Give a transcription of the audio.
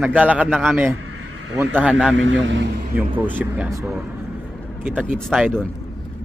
Naglalakad na kami. Pupuntahan namin yung cruise ship nga. So, kita-kits tayo doon.